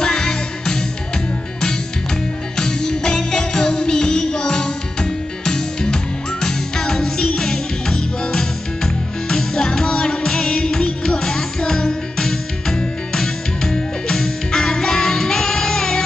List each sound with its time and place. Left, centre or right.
0.0 s music: centre
2.5 s music: centre